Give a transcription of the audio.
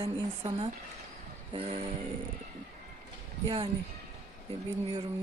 İnsana yani bilmiyorum.